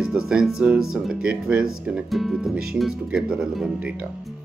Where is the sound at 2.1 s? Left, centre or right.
Centre.